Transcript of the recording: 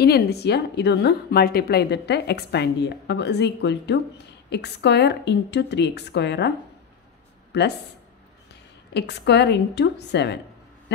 ഇനി എന്ത് ചെയ്യുക? ഇതൊന്ന് മൾട്ടിപ്ലൈ ചെയ്തിട്ട് എക്സ്പാൻഡ് ചെയ്യുക. അപ്പോൾ is equal to x square into 3x square plus x square into 7.